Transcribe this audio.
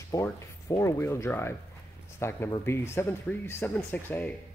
Sport four-wheel drive, stock number B7376A.